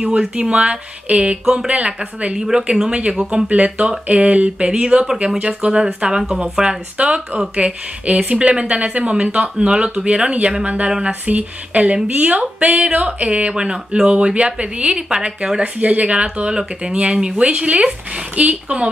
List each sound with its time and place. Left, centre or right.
0.4 s speech: right
2.3 s speech: centre
5.7 s speech: centre